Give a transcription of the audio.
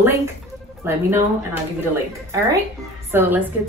Link, let me know and I'll give you the link. All right, so let's get